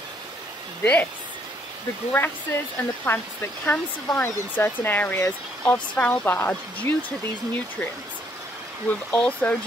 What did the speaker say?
This, the grasses and the plants that can survive in certain areas of Svalbard due to these nutrients. We've also